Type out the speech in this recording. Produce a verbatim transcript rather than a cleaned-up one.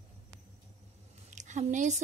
हमने इस।